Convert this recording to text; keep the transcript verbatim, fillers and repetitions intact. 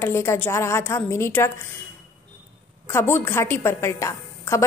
लेकर जा रहा था मिनी ट्रक खबूत घाटी पर पलटा। खबर।